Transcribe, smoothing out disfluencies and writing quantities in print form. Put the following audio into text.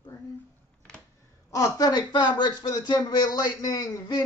Authentic Fabrics for the Tampa Bay Lightning,